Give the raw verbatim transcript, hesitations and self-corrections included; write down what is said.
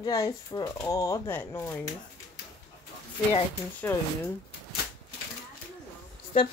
Apologize for all that noise. See, I can show you. Step.